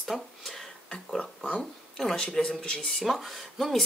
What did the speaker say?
Eccola qua, è una cipria semplicissima, non mi